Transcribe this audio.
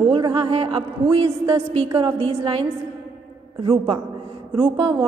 बोल रहा है। अब who is the speaker of these lines? Rupa. Rupa.